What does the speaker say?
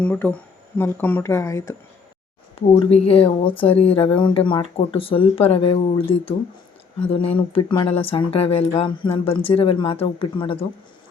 ಅಂದ್ಬಿಟ್ಟು ಮಲ್ಕೊಂಬಿಟ್ರೆ ಆಯಿತು. ಪೂರ್ವಿಗೆ ಹೋದ ಸಾರಿ ರವೆ ಉಂಡೆ ಮಾಡಿಕೊಟ್ಟು ಸ್ವಲ್ಪ ರವೆ ಉಳಿದಿತ್ತು. ಅದನ್ನೇನು ಉಪ್ಪಿಟ್ಟು ಮಾಡಲ್ಲ, ಸಣ್ಣ ರವೆ ಅಲ್ವಾ. ನಾನು ಬನ್ಸಿ ರವೆಲಿ ಮಾತ್ರ ಉಪ್ಪಿಟ್ಟು ಮಾಡೋದು.